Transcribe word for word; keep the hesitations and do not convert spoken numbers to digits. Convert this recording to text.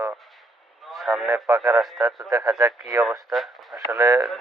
সামনে পাকা রাস্তা, তো দেখা যাক কি অবস্থা আসলে।